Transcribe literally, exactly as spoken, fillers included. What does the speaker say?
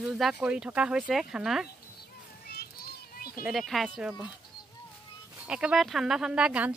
যো-জা কৰি থকা হৈছে খানাৰ। এইফালে দেখাই আছোঁ ৰ'ব। একেবাৰে ঠাণ্ডা ঠাণ্ডা গান।